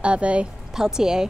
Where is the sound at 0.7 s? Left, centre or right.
Centre.